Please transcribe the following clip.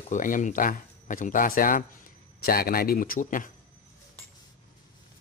Của anh em chúng ta. Và chúng ta sẽ chà cái này đi một chút nhá.